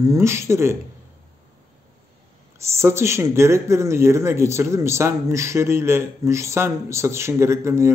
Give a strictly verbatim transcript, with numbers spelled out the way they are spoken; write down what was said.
Müşteri satışın gereklerini yerine getirdi mi? Sen müşteriyle, sen satışın gereklerini